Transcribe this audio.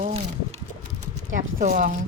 ง จับสอง